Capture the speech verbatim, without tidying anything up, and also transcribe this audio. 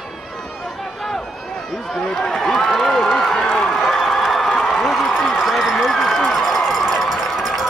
He's good. He's good. He's good. Move your feet, Kevin. Move your feet.